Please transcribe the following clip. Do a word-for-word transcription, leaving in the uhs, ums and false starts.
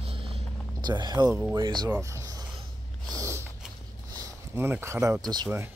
It's a hell of a ways off. I'm gonna cut out this way.